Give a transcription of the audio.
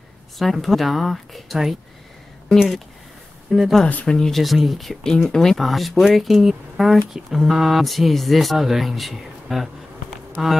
Snipe dark sight. You in the bus when you just in when just working dark sees this other you.